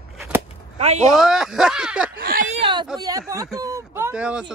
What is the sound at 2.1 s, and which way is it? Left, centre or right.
Speech, right.